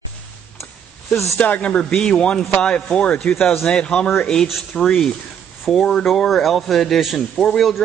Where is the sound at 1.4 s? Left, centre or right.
Left.